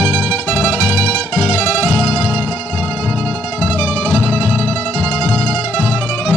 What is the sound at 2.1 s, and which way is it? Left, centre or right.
Music, left.